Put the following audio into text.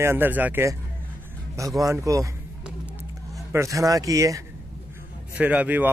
अंदर जाके भगवान को प्रार्थना किए, फिर अभी।